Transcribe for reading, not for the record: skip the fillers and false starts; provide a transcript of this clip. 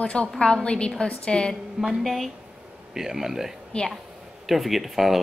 Which will probably be posted Monday. Yeah, Monday. Yeah. Don't forget to follow.